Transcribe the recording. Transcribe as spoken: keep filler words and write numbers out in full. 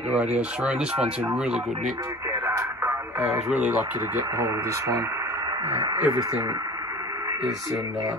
The radio's through, and this one's in really good nick. Uh, I was really lucky to get hold of this one. Uh, everything is in uh,